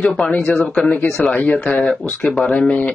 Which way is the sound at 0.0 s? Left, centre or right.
Left.